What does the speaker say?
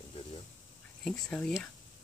Video? I think so, yeah.